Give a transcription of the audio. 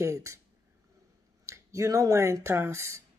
You no wan enter house.